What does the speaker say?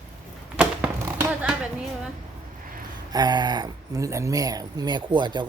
พ่อจะเอาแบบนี้ไหม มันอันแม่ครัวเจ้า